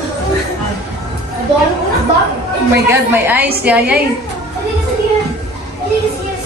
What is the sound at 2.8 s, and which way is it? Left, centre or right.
A woman's voice, centre.